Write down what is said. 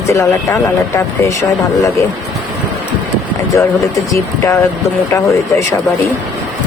যে লালাটা ফ্রেশ হয়, ভালো লাগে। আর জ্বর হলে তো জিভটা একদম মোটা হয়ে যায় সবারই।